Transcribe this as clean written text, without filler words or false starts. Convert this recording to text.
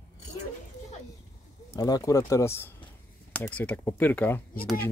Ale akurat teraz, jak sobie tak popyrka z godziny.